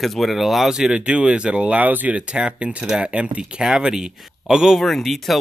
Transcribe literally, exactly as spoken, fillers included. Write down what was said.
Because what it allows you to do is it allows you to tap into that empty cavity. I'll go over in detail.